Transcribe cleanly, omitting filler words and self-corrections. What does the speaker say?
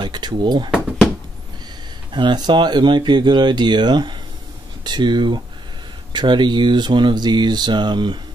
Tool. And I thought it might be a good idea to try to use one of these.